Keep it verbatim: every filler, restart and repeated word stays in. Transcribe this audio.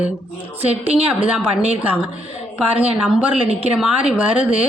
செட்டிங்கே அப்படி தான் பண்ணியிருக்காங்க. பாருங்கள், நம்பரில் நிற்கிற மாதிரி வருது.